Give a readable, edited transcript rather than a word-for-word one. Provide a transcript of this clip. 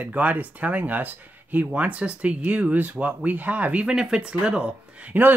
God is telling us He wants us to use what we have, even if it's little. You know,